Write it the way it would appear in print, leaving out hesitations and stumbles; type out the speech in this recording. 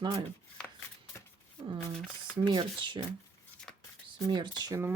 Знаю. Смерчі. Смерчі. Ну,